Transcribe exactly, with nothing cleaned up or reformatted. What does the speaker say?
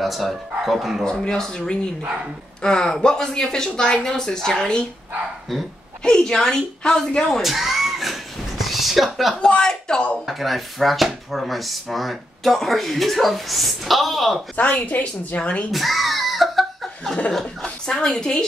Outside. Go open the door. Somebody else is ringing. Uh, what was the official diagnosis, Johnny? Hmm? Hey, Johnny. How's it going? Shut up. What the? And I fractured part of my spine. Don't hurt yourself. Stop! Salutations, Johnny. Salutations.